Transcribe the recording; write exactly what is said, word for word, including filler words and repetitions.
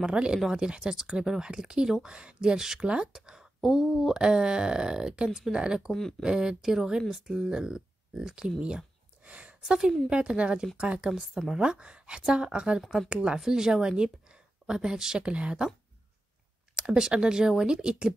مرة، لأنه غادي نحتاج تقريبا واحد الكيلو ديال الشكلاط، و آه كنتمنى انكم آه ديروا غير نص الكمية. صافي من بعد أنا غادي نبقى هكا مستمرة حتى غنبقى نطلع في الجوانب بهذا الشكل هذا، باش ان الجوانب يتلب.